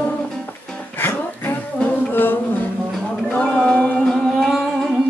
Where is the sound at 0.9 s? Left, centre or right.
Left.